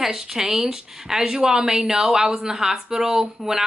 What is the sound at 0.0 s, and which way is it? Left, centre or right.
A woman's voice, centre.